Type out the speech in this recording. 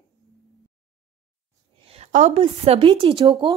अब सभी चीज़ों को